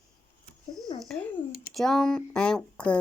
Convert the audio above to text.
Cam.